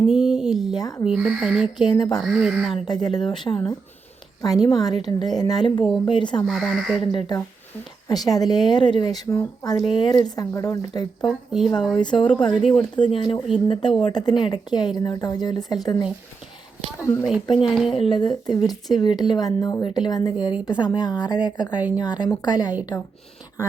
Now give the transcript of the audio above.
ഇല്ല, വീണ്ടും പനിയൊക്കെയെന്ന് പറഞ്ഞു വരുന്നതാണ് കേട്ടോ. ജലദോഷമാണ്, പനി മാറിയിട്ടുണ്ട്. എന്നാലും പോകുമ്പോൾ ഒരു സമാധാനക്കേടുണ്ട് കേട്ടോ. പക്ഷേ അതിലേറെ ഒരു വിഷമവും അതിലേറെ ഒരു സങ്കടവും ഉണ്ട് കേട്ടോ. ഇപ്പം ഈ വോയിസ് ഓവർ പകുതി കൊടുത്തത് ഞാൻ ഇന്നത്തെ ഓട്ടത്തിന് ഇടയ്ക്കായിരുന്നു കേട്ടോ, ജോലി സ്ഥലത്തു നിന്നേ. ഇപ്പം ഞാൻ ഉള്ളത് വിരിച്ച് വീട്ടിൽ വന്നു. വീട്ടിൽ വന്ന് കയറി. ഇപ്പം സമയം 6:30 കഴിഞ്ഞു, 6:45 കേട്ടോ.